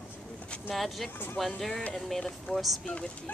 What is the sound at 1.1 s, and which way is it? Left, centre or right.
Speech, left.